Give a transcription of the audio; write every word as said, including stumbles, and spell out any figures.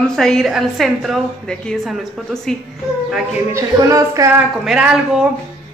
Vamos a ir al centro de aquí de San Luis Potosí, a que Michelle conozca, a comer algo.